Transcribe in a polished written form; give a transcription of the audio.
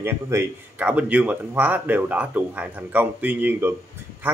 Nha quý vị. Cả Bình Dương và Thanh Hóa đều đã trụ hạng thành công, tuy nhiên đội thắng.